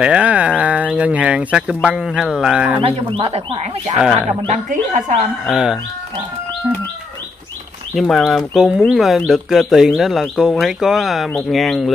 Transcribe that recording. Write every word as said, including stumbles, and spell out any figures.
Thẻ ngân hàng Sacombank hay là à, nói chung mình mở tài khoản nó trả à, rồi mình đăng ký hay sao anh? À. À. Nhưng mà cô muốn được tiền đó là cô phải có một ngàn.